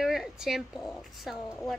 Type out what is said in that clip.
Temple. So